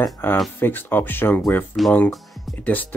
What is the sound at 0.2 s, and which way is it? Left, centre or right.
Speech, left.